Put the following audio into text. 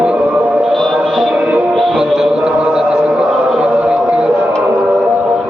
প্রান্তের মধ্যে পড়ে জাতীয় সঙ্গীত। এরপরে এখানে।